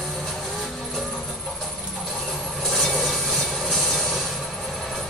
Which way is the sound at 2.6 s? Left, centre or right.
Centre.